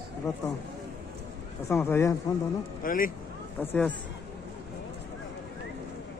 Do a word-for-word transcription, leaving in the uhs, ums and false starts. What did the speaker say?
Un rato pasamos allá al fondo, ¿no? Órale. Gracias.